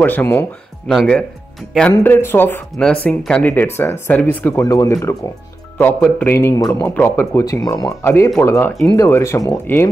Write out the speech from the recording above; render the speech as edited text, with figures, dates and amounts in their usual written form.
வருஷமும் நாங்கள் hundreds of nursing கேண்டிடேட்ஸை சர்வீஸ்க்கு கொண்டு வந்துட்டு இருக்கோம், ப்ராப்பர் ட்ரைனிங் மூலமாக, ப்ராப்பர் கோச்சிங் மூலமாக. அதே போல் தான் இந்த வருஷமும்.